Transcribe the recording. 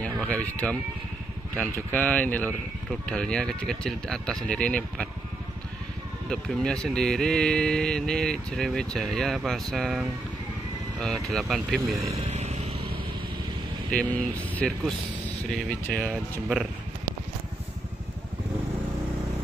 Pakai Wisdom, dan juga ini lur, rudalnya kecil-kecil di atas sendiri ini 4. Untuk beamnya sendiri ini Sriwijaya pasang 8 beam ya ini. Tim sirkus Sriwijaya Jember.